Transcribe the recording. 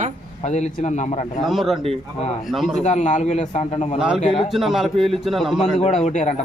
10,000 ఇచ్చిన నమ్మరంట. నమ్మరండి. పింఛన్దారులు 4,000 ఇస్తా అంటున్నాం మరి. 4,000 ఇచ్చినా 40,000 ఇచ్చినా కొంతమంది కూడా ఓటేరంట.